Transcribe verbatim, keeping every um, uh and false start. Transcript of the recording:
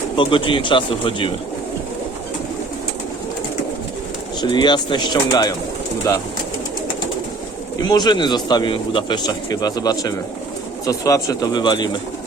Po godzinie czasu chodziły. Czyli jasne ściągają w dachu. I murzyny zostawimy w Budapesztach chyba, zobaczymy. Co słabsze, to wywalimy.